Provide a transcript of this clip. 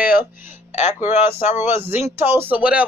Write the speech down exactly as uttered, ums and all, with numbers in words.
Aqua, Sarah, Zintos, or whatever.